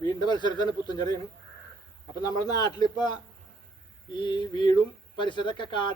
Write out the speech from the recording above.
വീടിന്റെ പരിസരത്താണ്, പുത്തൻചിറയാണ്. അപ്പം നമ്മുടെ നാട്ടിലിപ്പോൾ ഈ വീടും പരിസരമൊക്കെ കാട്.